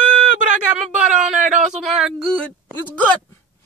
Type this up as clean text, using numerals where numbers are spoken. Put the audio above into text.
But I got my butter on there though, so my hair good. It's good.